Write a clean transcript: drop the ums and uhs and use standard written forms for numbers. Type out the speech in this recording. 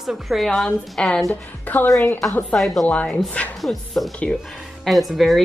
Of crayons and coloring outside the lines. It's so cute. And it's very